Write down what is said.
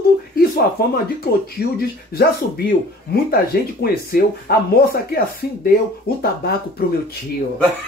Isso a fama de Clotildes já subiu. Muita gente conheceu a moça que assim deu o tabaco pro meu tio.